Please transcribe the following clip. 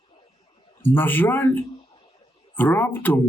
На жаль, раптом.